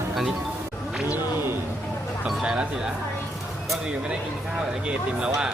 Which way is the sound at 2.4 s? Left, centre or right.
Centre.